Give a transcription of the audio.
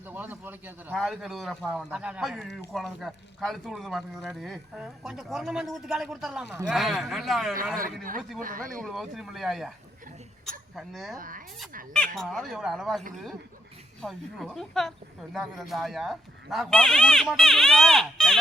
இந்த குழந்தை பொழைக்காதடா. காலு கழுவுற பாவம்டா. ஐயோ, குழந்தை கழுத்து விழுந்து மாட்டேங்குதுடாடி. கொஞ்சம் குறந்த மருந்து ஊத்தி காலை கொடுத்துடலாமா? நல்லா நல்லா. அன்னைக்கு நீ ஊத்தி கொடுத்தா நீ உங்களுக்கு ஊத்தி இல்லையா ஐயா? கண்ணு பால் எவ்வளவு அளவாக்குது. ஐயோ, என்னங்குது அந்த ஆயா? நான் குழந்தை கொடுக்க மாட்டேன்னு சொல்றேன்.